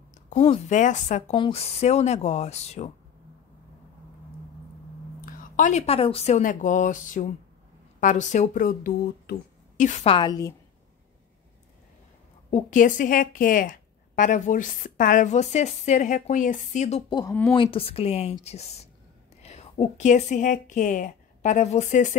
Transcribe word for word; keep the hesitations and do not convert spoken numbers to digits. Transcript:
Conversa com o seu negócio. Olhe para o seu negócio, para o seu produto e fale. O que se requer para vo-, para você ser reconhecido por muitos clientes? O que se requer para você ser